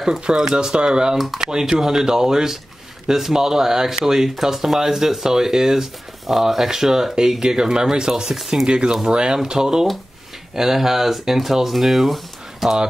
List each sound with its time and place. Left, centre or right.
0.0 s speech: centre
8.6 s speech: right